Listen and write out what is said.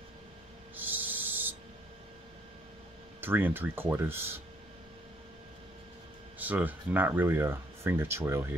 3 3/4. So not really a finger choil here.